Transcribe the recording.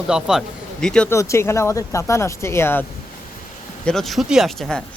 Offer. দ্বিতীয়ত হচ্ছে এখানে আমাদের কাতান আসছে, যেটা সুতি আসছে, হ্যাঁ।